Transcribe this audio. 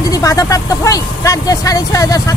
যদি বাধাপ্রাপ্ত হই, রাজ্যের 6,500 7।